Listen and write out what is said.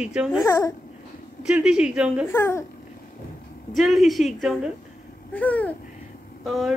सीख जाऊंगा, जल्दी सीख जाऊंगा, जल्द ही सीख जाऊंगा। और।